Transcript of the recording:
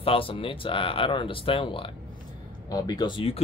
1000 nits. I don't understand why. Because you could